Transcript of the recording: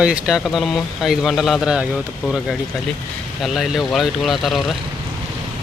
ಇಷ್ಟು ಯಾಕದ ನಮ್ಮ 5 ಬಂಡಲ್ ಆದ್ರೆ ಆಗ್ಯಾವತ್ತು ಪೂರ ಗಾಡಿ ಖಾಲಿ. ಎಲ್ಲ ಇಲ್ಲೇ ಒಳಗೆ ಇಟ್ಕೊಳತ್ತಾರ ಅವ್ರು.